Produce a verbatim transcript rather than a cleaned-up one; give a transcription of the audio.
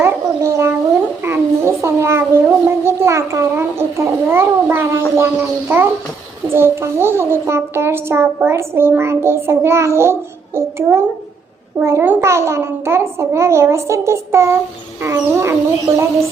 वर उभे राहून आम्ही सगळा व्ह्यू बघितला, कारण इथं वर उभा राहिल्यानंतर जे काही हेलिकॉप्टर, चॉपर्स, विमान ते सगळं आहे, इथून वरून पाहिल्यानंतर सगळं व्यवस्थित दिसतं. आणि आम्ही पुढं.